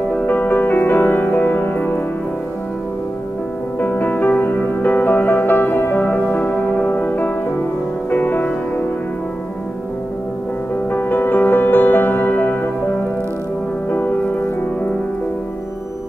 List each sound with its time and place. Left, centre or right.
0.3 s music: left
3.8 s music: left
10.9 s music: left
13.8 s music: left